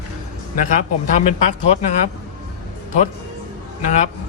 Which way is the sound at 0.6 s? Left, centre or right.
Left.